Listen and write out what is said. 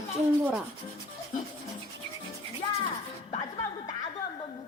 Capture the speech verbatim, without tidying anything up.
찐보라. 야, 마지막으로 나도 한번.